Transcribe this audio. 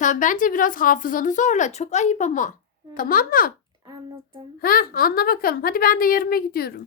Sen bence biraz hafızanı zorla. Çok ayıp ama. Tamam mı? Anladım. Ha, anla bakalım. Hadi ben de yerime gidiyorum.